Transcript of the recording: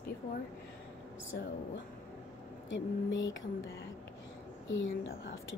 Before, so it may come back and I'll have to